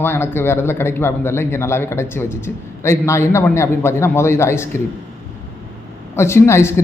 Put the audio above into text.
எனக்கு வேறு இதில் கிடைக்குமா அப்படின்னு தெரியல. இங்கே நல்லாவே கிடச்சி வச்சிச்சு. ரைட், நான் என்ன பண்ணேன் அப்படின்னு பார்த்தீங்கன்னா, மொதல் இது ஐஸ்கிரீம், சின்ன ஐஸ்கிரீம்.